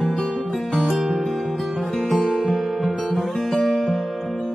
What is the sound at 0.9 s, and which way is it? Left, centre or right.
Music, centre.